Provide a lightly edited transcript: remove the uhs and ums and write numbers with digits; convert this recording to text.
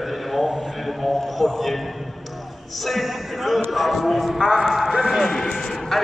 L'élément premier, c'est le drapeau à gagner.